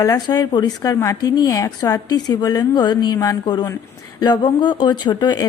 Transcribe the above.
জলাশয়ের পরিষ্কার মাটি নিয়ে 108টি শিবলিঙ্গ নির্মাণ করুন। লবঙ্গ ও ছোট।